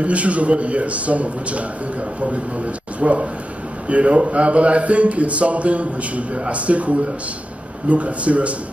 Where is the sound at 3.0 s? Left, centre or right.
Right.